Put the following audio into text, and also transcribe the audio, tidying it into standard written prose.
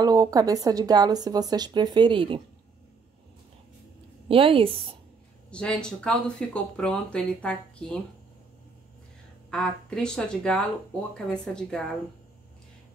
Ou cabeça de galo, se vocês preferirem. E é isso. Gente, o caldo ficou pronto, ele tá aqui. A crista de galo ou a cabeça de galo.